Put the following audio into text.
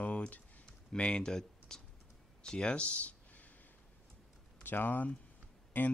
Node main.js John. In.